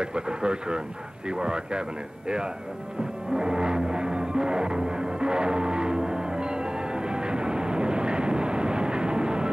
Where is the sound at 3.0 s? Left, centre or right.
Right.